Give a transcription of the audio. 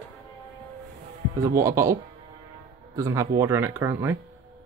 There's a water bottle. Doesn't have water in it currently.